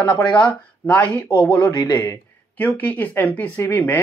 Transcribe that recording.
करना पड़ेगा, ना ही ओवरलोड रिले, क्योंकि इस MPCB में